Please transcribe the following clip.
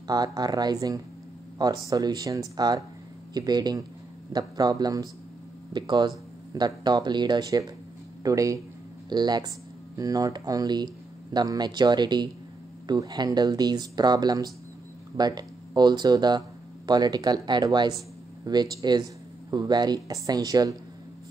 Are arising or solutions are evading the problems because the top leadership today lacks not only the maturity to handle these problems but also the political advice, which is very essential.